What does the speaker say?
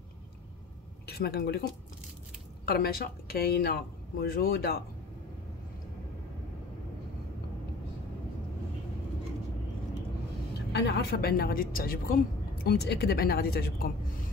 كيف ما كنقول لكم قرمشه كاينه موجودة. أنا عارفه بان غادي تعجبكم ومتاكده بان غادي تعجبكم.